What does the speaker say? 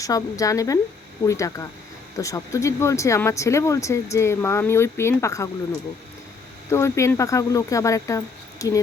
সব যা নেবেন 20 টাকা। তো সপ্তজিৎ বলছে, আমার ছেলে বলছে যে মা আমি ওই পেন পাখাগুলো নেবো। তো ওই পেন পাখাগুলোকে আবার একটা কিনে।